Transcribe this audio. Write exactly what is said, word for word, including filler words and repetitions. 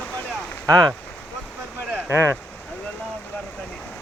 ஆ ஆ. அதெல்லாம் வந்து வர தண்ணி.